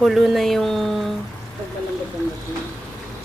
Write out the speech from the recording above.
Kulo na yung Pag malambot-lambot na.